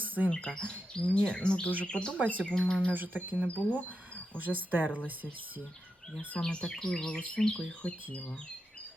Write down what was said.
Волосинка. Мені, ну, дуже подобається, бо в мене вже таки не було, вже стерлися всі. Я саме таку волосинку і хотіла.